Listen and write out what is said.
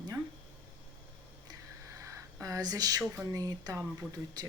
За що вони там будуть.